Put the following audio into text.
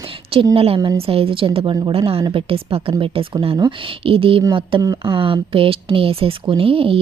చిన్న lemon size చింతపండు కూడా నానబెట్టేసి పక్కన పెట్టేసుకున్నాను. ఇది మొత్తం పేస్ట్ని వేసేసుకుని.